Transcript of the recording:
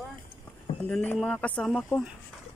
Andun na yung mga kasama ko.